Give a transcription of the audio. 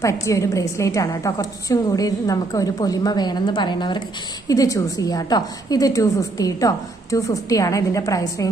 പറ്റിയൊരു ബ്രേസ്ലെറ്റ് ആണ് കേട്ടോ. കുറച്ചും കൂടി നമുക്ക് ഒരു പൊലിമ വേണമെന്ന് പറയുന്നവർക്ക് ഇത് ചൂസ് ചെയ്യാം കേട്ടോ. ഇത് 250 കേട്ടോ. 250 ആണ് ഇതിന്റെ പ്രൈസ് റേഞ്ച്.